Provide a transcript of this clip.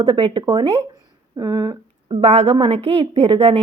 మూత పెట్టుకొని బాగా మనకి పెరుగు అనేది.